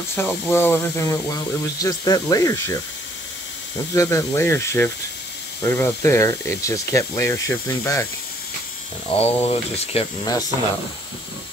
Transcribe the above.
It's held well, everything went well. It was just that layer shift. Once we had that layer shift right about there, it just kept layer shifting back. And all of it just kept messing up.